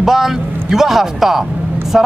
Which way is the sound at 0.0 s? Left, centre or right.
Centre.